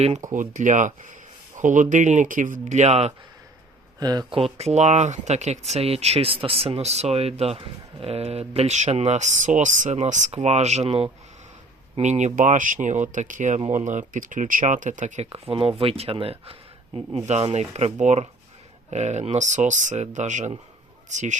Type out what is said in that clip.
Будинку, для холодильників, для котла, так як це є чиста синусоїда, дальше насоси на скважину, міні-башні, отаке можна підключати, так як воно витягне даний прибор, насоси, навіть ці.